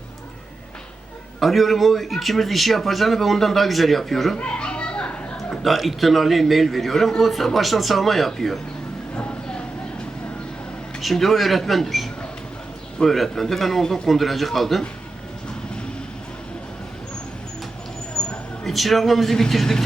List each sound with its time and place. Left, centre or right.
1.4 s speech: centre
4.4 s children playing: left
5.6 s speech: centre
9.1 s vehicle: left
11.0 s speech: centre
18.2 s a sound: centre
18.6 s speech: centre